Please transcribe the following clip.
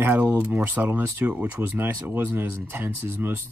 It had a little more subtleness to it, which was nice. It wasn't as intense as most